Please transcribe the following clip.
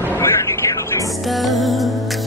We got new candles. Stuff.